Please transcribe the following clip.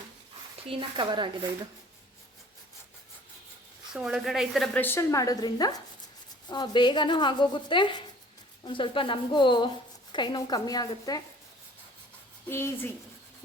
ಕ್ಲೀನಾಗಿ ಕವರ್ ಆಗಿದೆ ಇದು. ಸೊ ಒಳಗಡೆ ಈ ಥರ ಬ್ರಷಲ್ಲಿ ಮಾಡೋದ್ರಿಂದ ಬೇಗನೂ ಆಗೋಗುತ್ತೆ, ಒಂದು ಸ್ವಲ್ಪ ನಮಗೂ ಕೈ ನೋವು ಕಮ್ಮಿ ಆಗುತ್ತೆ, ಈಸಿ.